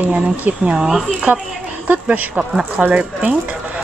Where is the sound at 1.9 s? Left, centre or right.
Right.